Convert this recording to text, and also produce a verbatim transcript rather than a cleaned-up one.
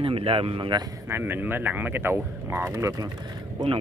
Mình lên mọi người, nay mình mới lặn mấy cái tụ mò cũng được bốn năm.